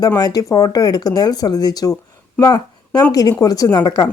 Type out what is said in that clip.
മാറ്റി ഫോട്ടോ എടുക്കുന്നതിൽ ശ്രദ്ധിച്ചു. വാ, നമുക്കിനി കുറച്ച് നടക്കാം.